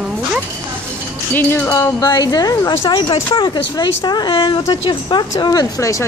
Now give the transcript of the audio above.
Mijn moeder. Die nu al bij de, waar sta je? Bij het varkensvlees staan. En wat had je gepakt? Oh, rundvlees had.